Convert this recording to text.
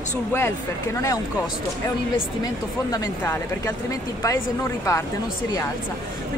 Sul welfare, che non è un costo, è un investimento fondamentale, perché altrimenti il paese non riparte, non si rialza.